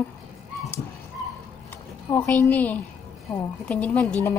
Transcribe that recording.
Okay na eh. Oh, kita niyo naman, di naman.